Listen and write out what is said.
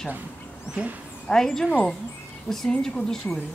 Chama, ok? Aí, de novo, o síndico do Surya.